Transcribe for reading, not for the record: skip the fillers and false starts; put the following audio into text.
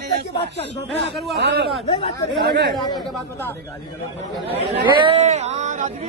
बात कर, मैं ना करूँ आपसे बात। नहीं बात कर, बात बता।